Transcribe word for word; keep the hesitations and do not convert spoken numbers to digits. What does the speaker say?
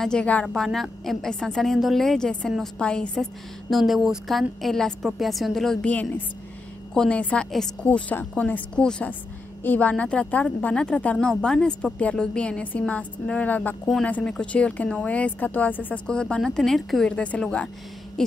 A llegar, van a, están saliendo leyes en los países donde buscan eh, la expropiación de los bienes con esa excusa, con excusas, y van a tratar, van a tratar, no, van a expropiar los bienes y más lo de las vacunas, el microchip, el que no obedezca, todas esas cosas, van a tener que huir de ese lugar. Y